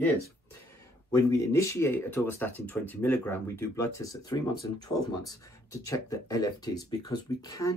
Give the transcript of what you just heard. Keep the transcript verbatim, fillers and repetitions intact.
Years. When we initiate atorvastatin twenty milligram, we do blood tests at three months and twelve months to check the L F Ts, because we can